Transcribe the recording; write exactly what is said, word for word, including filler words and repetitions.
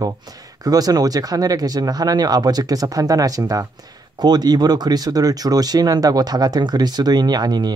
그것은 오직 하늘에 계신 하나님 아버지께서 판단하신다. 곧 입으로 그리스도를 주로 시인한다고 다 같은 그리스도인이 아니니.